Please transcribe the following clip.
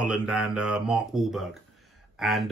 Holland and Mark Wahlberg. And